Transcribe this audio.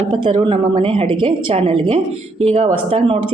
ಕಲ್ಪತರು ನಮ್ಮ ಮನೆ ಅಡುಗೆ ಚಾನಲ್ಗೆ. ಈಗ ಹೊಸ್ದಾಗಿ ನೋಡ್ತಿ.